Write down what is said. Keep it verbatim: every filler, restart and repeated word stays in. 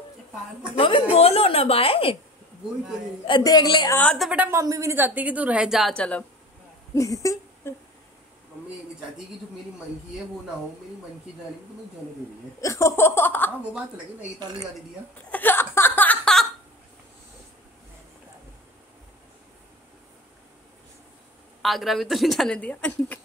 Mummy बोलो ना bye. वही तो नहीं। देख ले आ तो बेटा, मम्मी भी नहीं चाहती कि तू रह जा। चलो। मम्मी ये नहीं चाहती कि जो मेरी मन की है वो ना हो, मेरी मन की जाने में तो मुझे जाने दे रही है। हाँ वो बात लगी, नैनीताल नहीं जाने दिया। आगरा भी तो नहीं जाने दिया।